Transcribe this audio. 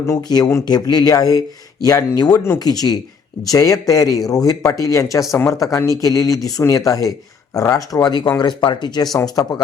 निवडणूक येऊन ठेपलेली आहे. या निवडणुकीची जय्यत तयारी रोहित पाटील यांच्या समर्थकांनी केलेली दिसून येत आहे. राष्ट्रवादी काँग्रेस पार्टीचे संस्थापक.